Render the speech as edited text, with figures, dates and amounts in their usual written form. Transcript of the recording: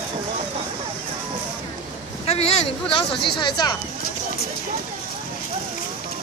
台平，你不拿手机出来照。